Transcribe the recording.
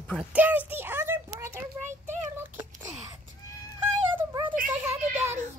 There's the other brother right there. Look at that. Hi, other brother. Say hi to Daddy.